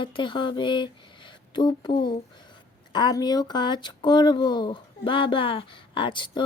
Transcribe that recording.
হবে। টুপু, আমিও কাজ করব। বাবা, আজ তো।